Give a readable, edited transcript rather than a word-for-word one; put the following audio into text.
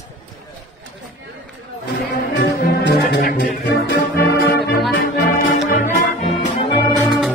(no speech)